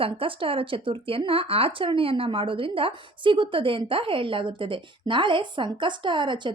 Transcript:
ಸಂಕಷ್ಟಹರ ಚತುರ್ಥಿಯನ್ನು ಆಚರಣೆಯನ್ನು ಮಾಡೋದ್ರಿಂದ ಸಿಗುತ್ತದೆ ಅಂತ ಹೇಳಲಾಗುತ್ತದೆ. ನಾಳೆ ಸಂಕಷ್ಟಹರ.